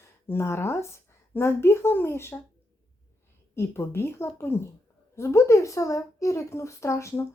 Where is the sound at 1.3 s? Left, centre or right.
Left.